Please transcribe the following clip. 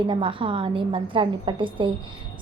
నమః అనే మంత్రాన్ని పఠిస్తే.